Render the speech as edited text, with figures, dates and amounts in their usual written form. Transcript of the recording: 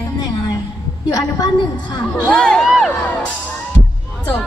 ตำแหน่งอะไร อยู่อนุบาล1ค่ะ จบ